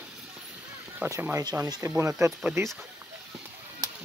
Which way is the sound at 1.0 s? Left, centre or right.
Centre.